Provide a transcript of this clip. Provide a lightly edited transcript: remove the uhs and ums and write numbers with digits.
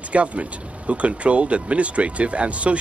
Government, who controlled administrative and social.